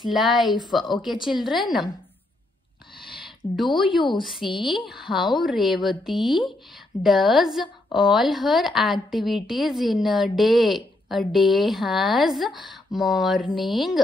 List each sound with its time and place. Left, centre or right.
0.0 s a woman's voice: centre
0.8 s a woman's voice: centre
1.2 s a woman's voice: centre
3.0 s a sound: centre
3.8 s a woman's voice: centre
4.2 s a woman's voice: centre
13.5 s a woman's voice: centre
13.7 s a woman's voice: centre